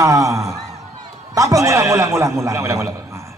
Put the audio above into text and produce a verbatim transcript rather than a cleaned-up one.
Tak apa, ulang, ulang, ulang, ulang. Ulang, ulang, ulang.